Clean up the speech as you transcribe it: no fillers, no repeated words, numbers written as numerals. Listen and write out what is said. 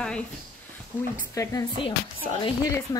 5 weeks pregnancy. Oh, sorry, here is my